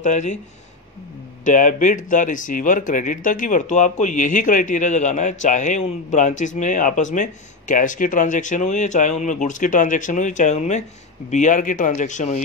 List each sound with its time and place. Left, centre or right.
0.0 s speech: left
1.4 s speech: left